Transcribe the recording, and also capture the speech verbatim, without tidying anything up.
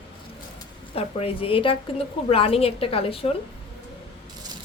তারপরে এই যে এটা কিন্তু খুব রানিং একটা কালেকশন।